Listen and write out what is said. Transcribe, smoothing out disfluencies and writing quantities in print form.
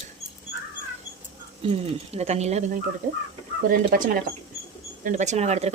இந்த தண்ணியில் வெங்காயம் போட்டுட்டு ஒரு 2 பச்சை மிளகாய், 2 பச்சை மிளகாய் எடுத்துருக்கேன்.